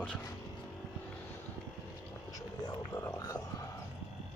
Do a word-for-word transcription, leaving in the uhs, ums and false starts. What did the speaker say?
Şöyle yavrulara bakalım.